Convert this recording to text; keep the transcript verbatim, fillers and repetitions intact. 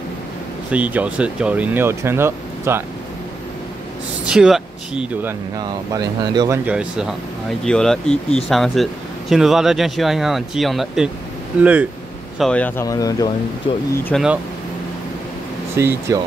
四一九四九零六全车在七月七一九段，你看啊，八点三十六分九月四号啊，以及有了一一三四新竹发的将希望银行基隆的一六，稍微一下三分钟九九一全车四一九。